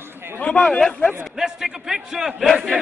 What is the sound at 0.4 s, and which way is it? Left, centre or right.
Speech, centre.